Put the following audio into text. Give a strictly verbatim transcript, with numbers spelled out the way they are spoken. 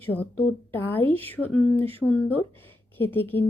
যতটাই সুন্দর, খেতে কিন্তু।